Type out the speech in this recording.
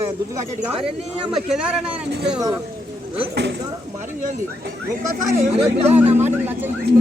దుడ్డు కట్టేట్టుగా. అరే నీ అమ్మ కెదారా నాయన నువ్వే. మరి ఏంది ఒక్కసారి? అరే బిడ్డ, నా మాట లక్షకి తీసుకో.